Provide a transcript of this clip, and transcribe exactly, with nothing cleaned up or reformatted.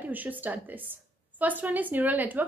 You should start this. First one is neural network.